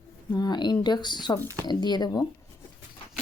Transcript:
Index সব দিয়ে দেবো।